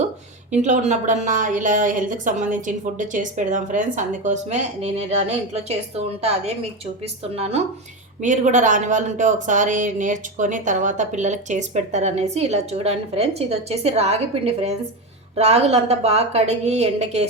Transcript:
ఇంట్లో ఉన్నప్పుడన్నా ఇలా హెల్త్కి సంబంధించిన ఫుడ్ చేసి పెడదాం ఫ్రెండ్స్. అందుకోసమే నేను ఇలానే ఇంట్లో చేస్తూ ఉంటా, అదే మీకు చూపిస్తున్నాను. మీరు కూడా రాని వాళ్ళు ఉంటే ఒకసారి నేర్చుకొని తర్వాత పిల్లలకి చేసి పెడతారనేసి ఇలా చూడండి ఫ్రెండ్స్. ఇది వచ్చేసి రాగి పిండి ఫ్రెండ్స్. రాగులంతా బాగా కడిగి ఎండకేసి.